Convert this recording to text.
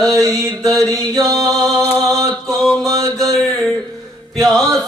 गई दरिया को मगर प्यास।